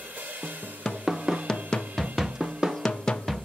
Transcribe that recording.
(no speech)